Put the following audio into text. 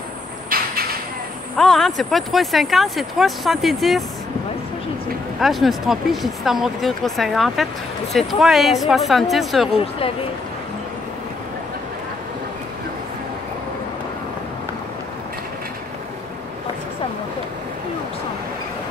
Oh, hein, c'est pas 3,50, c'est 3,70. Ouais, ça j'ai dit. Ah, je me suis trompée, j'ai dit dans mon vidéo 3,50. En fait, c'est 3,70 euros. Je pensais que ça montait plus haut.